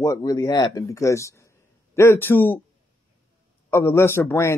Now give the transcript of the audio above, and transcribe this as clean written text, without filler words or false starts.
What really happened, because they're two of the lesser brand